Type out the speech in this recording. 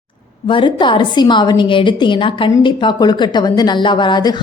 வறுத்த அரிசி மாவை நீங்கள் எடுத்தீங்கன்னா கண்டிப்பாக கொழுக்கட்டை வந்து நல்லா வராது.